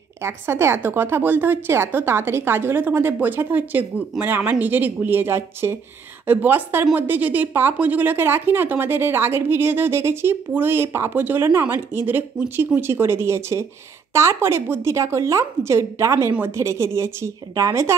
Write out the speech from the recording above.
একসাথে এত কথা বলতে হচ্ছে, এত তাড়াতাড়ি কাজগুলো তোমাদের বোঝাতে হচ্ছে, মানে আমার নিজেরই গুলিয়ে যাচ্ছে। ওই বস্তার মধ্যে যদি ওই পাপোশগুলোকে রাখি না, তোমাদের এর আগের ভিডিওতেও দেখেছি, পুরো এই পাপোশগুলো না আমার ইঁদুরে কুচি কুচি করে দিয়েছে। তারপরে বুদ্ধিটা করলাম যে ওই ড্রামের মধ্যে রেখে দিয়েছি। ড্রামে তো।